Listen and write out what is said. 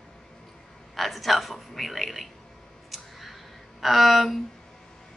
That's a tough one for me lately.